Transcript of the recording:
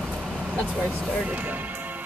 That's where I started, though.